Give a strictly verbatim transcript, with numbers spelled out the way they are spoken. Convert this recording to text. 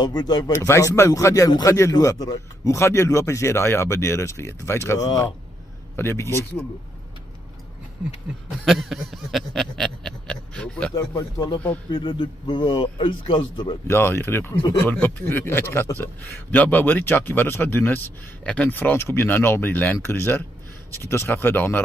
Dan moet hy my Wys my, hoe gaan jy hoe gaan jy loop? Druk. Hoe gaan jy loop as jy daai habaneros geëet? Wys gou vir my. Gaan jy 'n bietjie So loop. Nou moet ek my toiletpapier in die uh, yskas druk. Ja, jy gaan jou toiletpapier in die yskas sit. Ja, maar hoorie Chuckie, wat ons gaan doen is, ek en Frans kom hier nou nou al met die Land Cruiser. Skiet ons gou-gou daar na.